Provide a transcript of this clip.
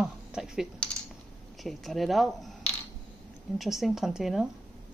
Tight fit. Okay, got it out. Interesting container.